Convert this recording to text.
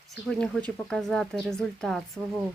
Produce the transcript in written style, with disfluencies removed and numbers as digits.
Сьогодні хочу показати результат свого